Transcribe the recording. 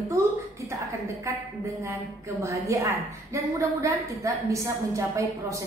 Betul, kita akan dekat dengan kebahagiaan dan mudah-mudahan kita bisa mencapai proses.